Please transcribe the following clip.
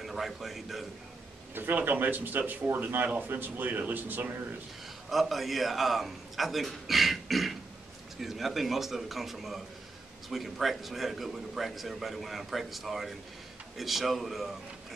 The right play, he does it. I feel like I made some steps forward tonight offensively, at least in some areas. Yeah, I think, excuse me, I think most of it comes from this week in practice. We had a good week of practice. Everybody went out and practiced hard, and it showed.